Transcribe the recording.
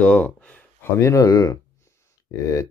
화면을